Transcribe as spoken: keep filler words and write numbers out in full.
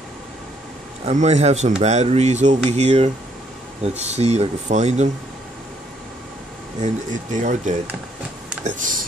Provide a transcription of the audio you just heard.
I might have some batteries over here. Let's see if I can find them. And it, they are dead. Let's see.